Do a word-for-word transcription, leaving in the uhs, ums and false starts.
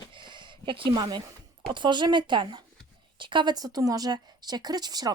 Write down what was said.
Jaki mamy? Otworzymy ten. Ciekawe, co tu może się kryć w środku.